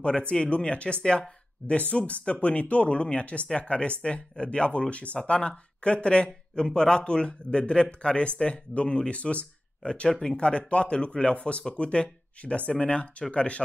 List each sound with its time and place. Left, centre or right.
0.3 s speech: left
10.0 s speech: centre
10.3 s speech: left